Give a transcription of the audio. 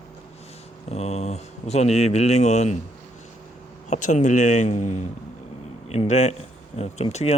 우선 이 밀링은 합천 밀링인데 좀 특이한.